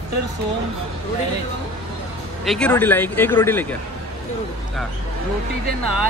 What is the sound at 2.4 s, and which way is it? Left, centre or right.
A man's voice, centre.